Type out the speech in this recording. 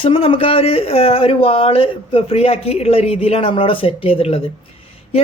Maximum നമുക്ക് ആ ഒരു വാള് ഫ്രീ ആക്കി ഉള്ള രീതിയിലാണ് നമ്മളവിടെ സെറ്റ് ചെയ്തിട്ടുള്ളത്.